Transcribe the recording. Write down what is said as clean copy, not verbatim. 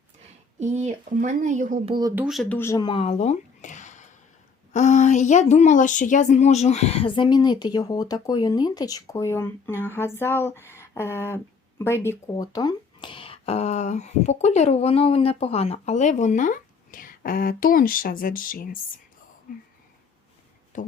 І у мене його було дуже-дуже мало. Я думала, що я зможу замінити його такою ниточкою Gazzal Baby Cotton. По кольору воно непогано, але вона тонша за джинс.